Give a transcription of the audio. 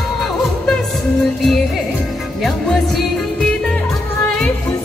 的思念，让我心底的爱。